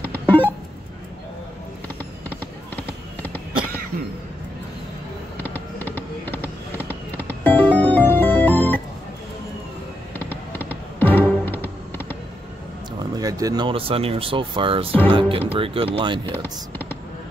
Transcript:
The only thing I did notice on here so far is they're not getting very good line hits.